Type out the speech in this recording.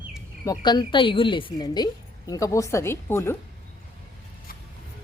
మొక్కంతా ఇగుర్లేసిందండి, ఇంకా పూస్తుంది పూలు.